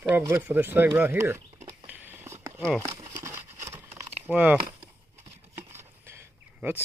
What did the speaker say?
Probably for this thing right here. Oh. Wow. That's